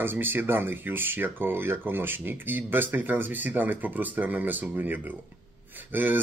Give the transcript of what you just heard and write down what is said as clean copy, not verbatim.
Transmisję danych już jako nośnik i bez tej transmisji danych po prostu MMS-ów by nie było.